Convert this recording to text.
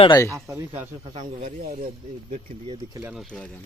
আস্তার আশেপাশে আমগো বাড়ি আর দক্ষিণ দিকে এদিক খেলে আনারস বাগান।